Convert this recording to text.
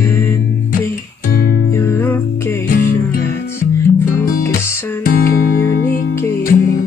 Send me your location, let's focus on communicating.